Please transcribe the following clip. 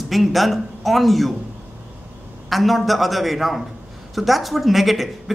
Being done on you and not the other way around. So that's what negative.